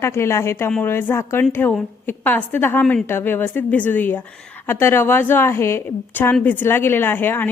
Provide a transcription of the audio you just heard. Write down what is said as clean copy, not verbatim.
टाकलेला आहे, त्यामुळे झाकण ठेवून एक 5 ते 10 मिनटं व्यवस्थित भिजू देऊया. आता रवा जो आहे छान भिजला गेलेला आहे आणि.